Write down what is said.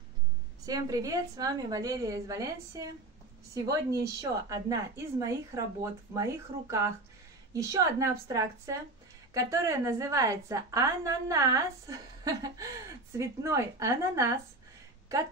Всем привет, с вами Валерия из Валенсии. Сегодня еще одна из моих работ в моих руках. Еще одна абстракция, которая называется «Ананас», цветной ананас,